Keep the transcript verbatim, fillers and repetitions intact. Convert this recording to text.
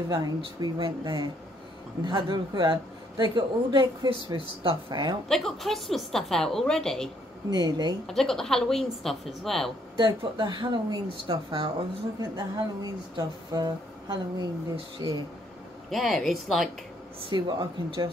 Range, we went there and had a look around. They got all their Christmas stuff out. They got Christmas stuff out already? Nearly. Have they got the Halloween stuff as well? They've got the Halloween stuff out. I was looking at the Halloween stuff for Halloween this year. Yeah, it's like... See what I can just...